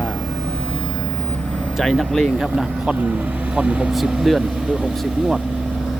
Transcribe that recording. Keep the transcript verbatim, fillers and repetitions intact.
ใจนักเลงครับนะผ่อนผ่อนหกสิบ เดือนหรือ หกสิบ งวด